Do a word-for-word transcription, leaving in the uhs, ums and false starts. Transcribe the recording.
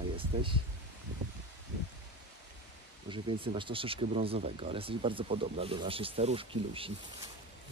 Jesteś. Może więcej masz troszeczkę brązowego, ale jesteś bardzo podobna do naszej staruszki Lusi.